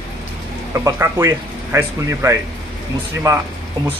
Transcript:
बा काकय हाइ स्कुलनिफ्राय मुस्रिमा।